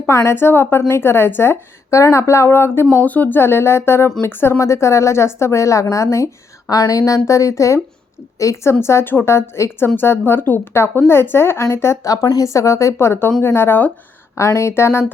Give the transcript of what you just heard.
पाण्याचा वापर नाही करायचा आहे, कारण आपला आवळा अगदी मऊसूत झालेला आहे, तर मिक्सरमध्ये करायला जास्त वेळ लागणार नाही. आणि नंतर इथे एक चमचा छोटा एक चमचा भर तूप टाकून द्यायचं आहे आणि त्यात आपण हे सगळं काही परतवून घेणार आहोत. आणि त्यानंतर.